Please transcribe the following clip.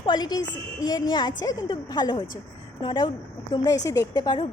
Politics ইয়ে নিয়ে আছে, কিন্তু ভালো হয়েছে, নো ডাউট। তোমরা এসে দেখতে পারো।